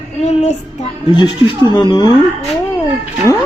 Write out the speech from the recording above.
ನಿನ್ನಿಷ್ಟ. ಎಷ್ಟು ಇಷ್ಟ ನಾನು?